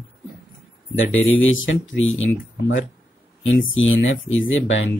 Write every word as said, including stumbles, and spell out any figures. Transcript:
The derivation tree in grammar in C N F is a binary.